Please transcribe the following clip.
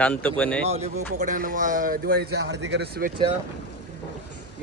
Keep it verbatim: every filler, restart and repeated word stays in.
शांतपणे. माऊली भाऊ कोकड्यांना दिवाळीच्या हार्दिक शुभेच्छा.